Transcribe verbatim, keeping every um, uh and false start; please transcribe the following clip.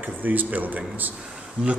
Of these buildings, look.